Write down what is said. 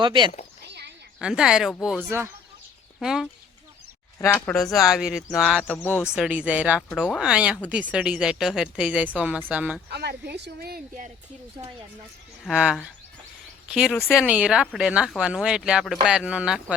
હો બેન, અંધારો બહુ જો. હું રાફડો જો આવી રીતનો, આ તો બહુ સડી જાય રાફડો હો, અહીંયા સુધી સડી જાય, ટહેર થઈ જાય ચોમાસામાં. અમારે ભેંસું મેં ને ત્યારે ખીરું જો અહીંયા જ નાખીએ. હા, ખીરું છે ને એ રાફડે નાખવાનું હોય, એટલે આપણે બહાર ન નાખવા.